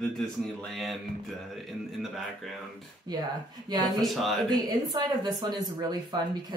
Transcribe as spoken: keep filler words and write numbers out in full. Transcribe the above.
The Disneyland uh, in, in the background. Yeah, yeah. The The, the inside of this one is really fun because